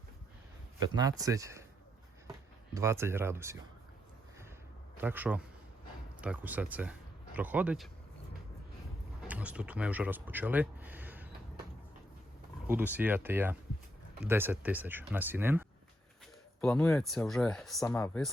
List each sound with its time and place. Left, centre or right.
0.8 s speech: centre
2.7 s speech: centre
4.9 s a man's voice: centre
9.2 s speech: centre
12.6 s speech: centre
16.6 s speech: centre